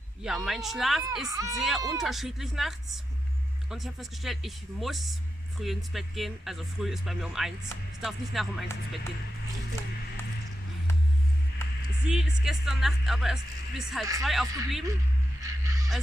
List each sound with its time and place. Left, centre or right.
0.2 s speech: centre
3.7 s speech: centre
12.1 s speech: centre
15.4 s music: centre